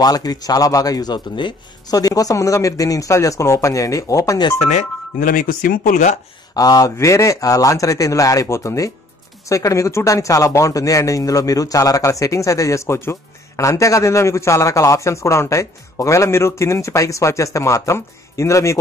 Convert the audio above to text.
వాళ్ళకి ఇది చాలా బాగా యూజ్ అవుతుంది. సో దీనికోసం ముందుగా మీరు దీన్ని ఇన్స్టాల్ చేసుకుని ఓపెన్ చేయండి. ఓపెన్ చేస్తేనే ఇందులో మీకు సింపుల్గా వేరే లాంచర్ అయితే ఇందులో యాడ్ అయిపోతుంది. సో ఇక్కడ మీకు చూడడానికి చాలా బాగుంటుంది. అండ్ ఇందులో మీరు చాలా రకాల సెట్టింగ్స్ అయితే చేసుకోవచ్చు. అండ్ అంతేకాదు ఇందులో మీకు చాలా రకాల ఆప్షన్స్ కూడా ఉంటాయి. ఒకవేళ మీరు కింద నుంచి పైకి స్వైప్ చేస్తే మాత్రం ఇందులో మీకు